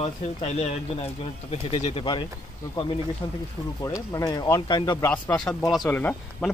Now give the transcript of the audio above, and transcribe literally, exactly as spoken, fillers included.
আছে, চাইলে একজন একজনের সাথে হেঁটে যেতে পারে। কমিউনিকেশন থেকে শুরু করে মানে on kind of রাজপ্রাসাদ বলা চলে না, মানে।